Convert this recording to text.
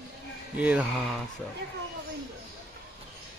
ये रहा सब।